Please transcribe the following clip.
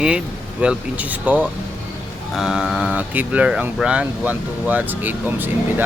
Mid, 12 inches po. Kevler ang brand, 1 2 watts, 8 ohms impedance.